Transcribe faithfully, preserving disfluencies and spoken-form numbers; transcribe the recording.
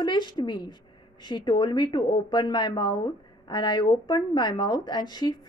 Astonished me. She told me to open my mouth, and I opened my mouth and she.